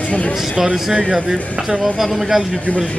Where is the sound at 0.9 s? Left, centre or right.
Centre.